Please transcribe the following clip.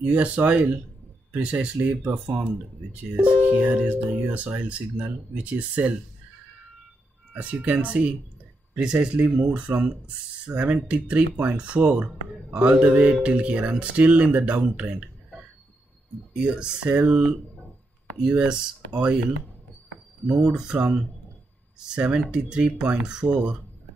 USOIL precisely performed, which is here is the US oil signal, which is sell. As you can see, precisely moved from 73.4 all the way till here and still in the downtrend. You sell US oil moved from 73.4.